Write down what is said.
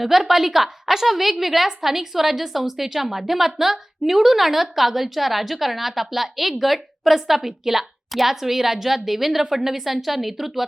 नगरपालिका अशा वेगवेगळ्या स्थानिक स्वराज्य संस्थेच्या माध्यमातून निवडून आणत कागलच्या राजकारणात आपला एक गट प्रस्थापित केला. याचवेळी राज्यात देवेंद्र फडणवीसांच्या नेतृत्वात.